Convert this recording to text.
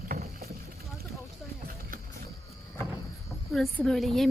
Burası böyle.